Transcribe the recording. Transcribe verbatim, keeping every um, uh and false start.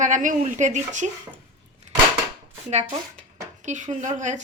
আর আমি উল্টে দিচ্ছি, দেখো কি সুন্দর হয়েছে।